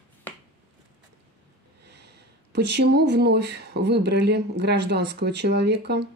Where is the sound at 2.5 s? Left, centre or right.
Right.